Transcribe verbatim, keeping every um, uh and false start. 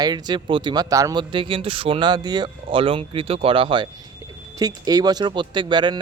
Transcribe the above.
মায়ের যে প্রতিমা তার মধ্যে কিন্তু সোনা দিয়ে অলঙ্কৃত করা হয়। ঠিক এই বছরও প্রত্যেকবারের।